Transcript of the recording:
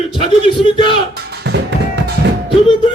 자격이 있습니까? 그분들.